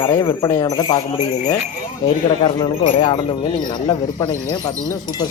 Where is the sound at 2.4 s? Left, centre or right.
Left.